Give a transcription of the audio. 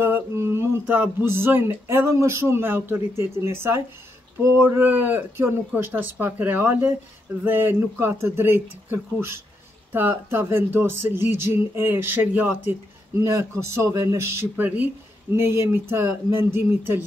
Mund të abuzojnë edhe më shumë me autoritetin e saj, por kjo nuk është aspak reale dhe nuk ka të drejtë kërkush ta vendosë ligjin e sheriatit në Kosovë e në Shqipëri. Ne jemi të mendimit të.